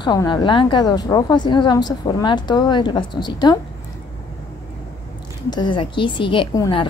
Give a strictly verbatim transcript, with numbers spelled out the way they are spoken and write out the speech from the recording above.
Una blanca, dos rojas, y nos vamos a formar todo el bastoncito. Entonces aquí sigue una